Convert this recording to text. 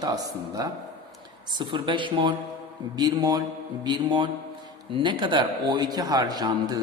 Aslında 0,5 mol, 1 mol, 1 mol ne kadar O2 harcandığı.